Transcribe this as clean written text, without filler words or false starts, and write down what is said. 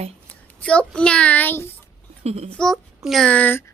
Good night. Good night.